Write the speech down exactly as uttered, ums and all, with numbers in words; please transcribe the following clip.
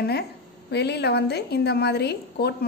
வெளியில் வந்து இந்த மாதிரி கோட்.